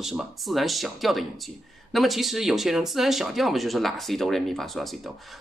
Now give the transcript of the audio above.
什么？自然小调的音阶。那么其实有些人自然小调嘛，就是拉西哆来咪发嗦拉西哆。